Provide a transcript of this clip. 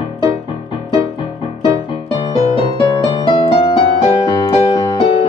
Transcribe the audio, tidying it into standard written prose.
(no speech)